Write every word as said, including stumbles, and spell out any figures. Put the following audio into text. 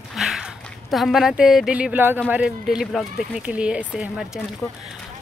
तो हम बनाते हैं डेली ब्लॉग। हमारे डेली ब्लॉग देखने के लिए ऐसे हमारे चैनल को।